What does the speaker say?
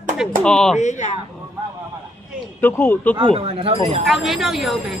哦。多库多库。ကောင်းင်းတော့ရုံမယ်။